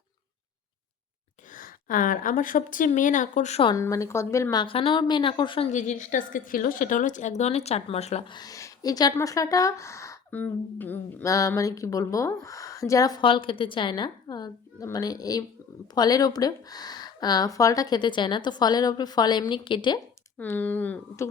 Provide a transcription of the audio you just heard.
আর আমার সবচেয়ে মেন আকর্ষণ, মানে কদবেল মাখানোর মেন আকর্ষণ যে জিনিসটা আজকে ছিল সেটা হলো এক ধরনের চাট মশলা। এই চাট মশলাটা মানে কি বলবো, যারা ফল খেতে চায় না, মানে এই ফলের ওপরে ফলটা খেতে চায় না, তো ফলের ওপরে ফল এমনি কেটে টুকরো।